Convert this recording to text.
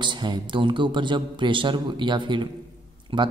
हैं तो उनके ऊपर जब प्रेशर या फिर बात।